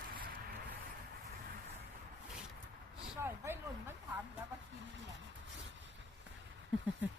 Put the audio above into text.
ใช่ วัยรุ่นมันถามแล้วว่ากินอีหยัง